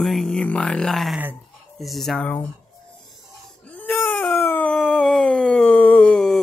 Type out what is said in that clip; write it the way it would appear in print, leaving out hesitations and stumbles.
In my land. This is our home. No!